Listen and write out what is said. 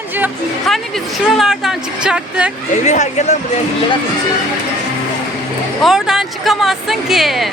Hani biz şuralardan çıkacaktık? Emirhan gel lan buraya, hillere kaçıyor. Oradan çıkamazsın ki.